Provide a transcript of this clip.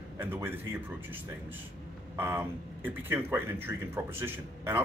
and the way that he approaches things, it became quite an intriguing proposition. And I